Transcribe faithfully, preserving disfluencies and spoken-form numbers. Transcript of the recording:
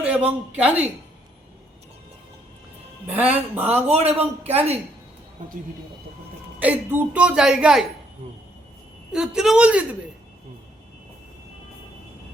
এবং ক্যানিং, ভাঙড় এবং ক্যানিং, এই দুটো জায়গায় তৃণমূল জিতবে।